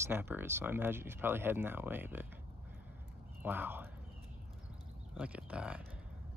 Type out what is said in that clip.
Snapper is, so I imagine he's probably heading that way, but wow. Look at that.